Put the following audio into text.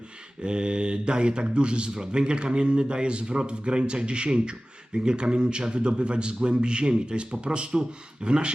daje tak duży zwrot. Węgiel kamienny daje zwrot w granicach 10. Węgiel kamienny trzeba wydobywać z głębi ziemi. To jest po prostu w naszej